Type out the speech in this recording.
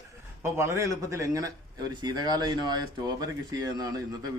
അപ്പോൾ വളരെ എളുപ്പത്തിൽ എങ്ങനെ ഒരു ശീതകാല ഇനമായ സ്ട്രോബെറി കൃഷി ചെയ്യുന്നതാണ് ഇന്നത്തെ.